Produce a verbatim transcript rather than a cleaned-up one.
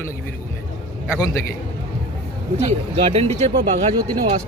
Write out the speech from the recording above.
নাকি বীরভূমে এখন থেকে? বলছি, গার্ডেন রিচের পর বাঘা যতীনও।